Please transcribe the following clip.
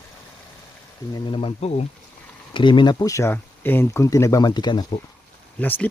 Tingnan nyo naman po oh. Creamy na po siya and kunti nagmamantika na po. Lastly.